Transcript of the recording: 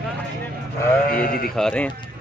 ये जी दिखा रहे हैं।